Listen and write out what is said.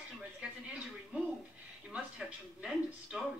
Customers gets an engine removed, you must have tremendous storage.